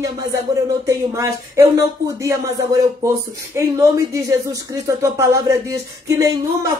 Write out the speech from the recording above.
Mas agora eu não tenho mais. Eu não podia, mas agora eu posso. Em nome de Jesus Cristo, a tua palavra diz que nenhuma